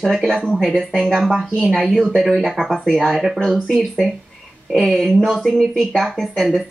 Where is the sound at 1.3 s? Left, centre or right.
Right.